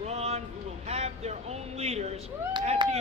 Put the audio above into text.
Iran who will have their own leaders at the